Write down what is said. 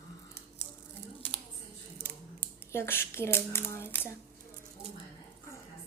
Як шкіра знімається.